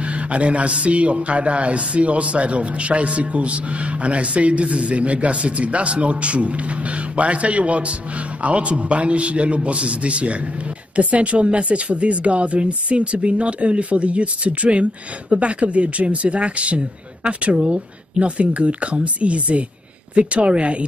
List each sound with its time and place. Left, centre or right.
0.0 s speech: right